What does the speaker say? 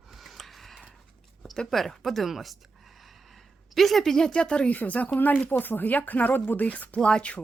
Тепер подивимось. Після підняття тарифів за комунальні послуги, як народ буде їх сплачувати?